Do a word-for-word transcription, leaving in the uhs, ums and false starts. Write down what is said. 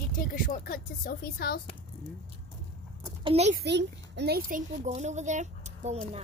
You take a shortcut to Sophie's house, and they think and they think we're going over there, but we're not.